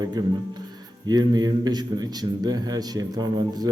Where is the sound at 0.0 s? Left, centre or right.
Centre.